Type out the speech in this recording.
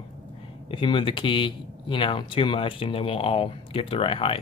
If you move the key, you know, too much, then they won't all get to the right height.